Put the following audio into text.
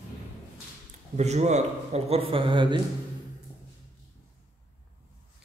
بجوار الغرفة هذه.